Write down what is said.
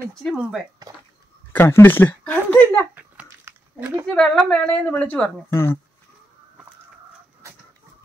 ഇച്ചിരി മുമ്പേ കണ്ടില്ല. കണ്ടില്ല. എനിക്കിച്ചിരി വെള്ളം വേണേന്ന് വിളിച്ചു പറഞ്ഞു.